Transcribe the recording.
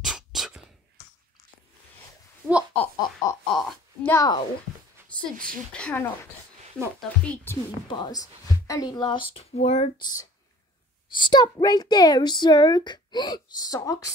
What? Now, since you cannot not defeat me, Buzz, any last words? Stop right there, Zurg. Socks.